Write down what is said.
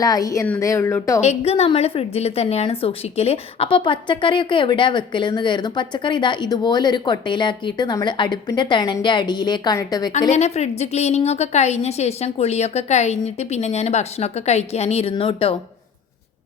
ആയി എന്നതേ ഉള്ളൂ കേട്ടോ. എഗ്ഗ് നമ്മൾ ഫ്രിഡ്ജിൽ തന്നെയാണ് സൂക്ഷിക്കൽ. അപ്പോൾ പച്ചക്കറിയൊക്കെ എവിടെയാണ് വെക്കലെന്ന് കരുതും. പച്ചക്കറി ഇതാ ഇതുപോലൊരു കൊട്ടയിലാക്കിയിട്ട് നമ്മൾ അടുപ്പിന്റെ തണന്റെ അടിയിലേക്കാണ് കേട്ടോ വെക്കൽ. അങ്ങനെ ഫ്രിഡ്ജ് ക്ലീനിങ് ഒക്കെ കഴിഞ്ഞ ശേഷം കുളിയൊക്കെ കഴിഞ്ഞിട്ട് പിന്നെ ഞാൻ ഭക്ഷണമൊക്കെ കഴിക്കാനിരുന്നു കേട്ടോ.